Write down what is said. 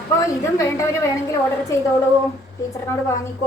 അപ്പോൾ ഇതും വേണ്ടവർ വേണമെങ്കിൽ ഓർഡർ ചെയ്തോളൂ, ടീച്ചറിനോട് വാങ്ങിക്കോ.